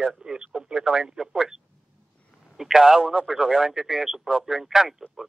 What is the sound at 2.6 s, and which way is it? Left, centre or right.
Speech, centre.